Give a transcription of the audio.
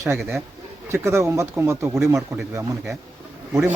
ಆಗಿದೆ. ಚಿಕ್ಕದಾಗಿ 9ಕ್ಕೆ 9 ಗುಡಿ ಮಾಡ್ಕೊಂಡಿದ್ವಿ ಅಮ್ಮನಿಗೆ ಗುಡಿ.